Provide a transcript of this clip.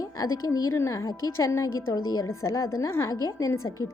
ಅದಕ್ಕೆ ನೀರನ್ನು ಹಾಕಿ ಚೆನ್ನಾಗಿ ತೊಳೆದು 2 ಸಲ ಅದನ್ನು ಹಾಗೆ ನೆನೆಸೋಕೆ.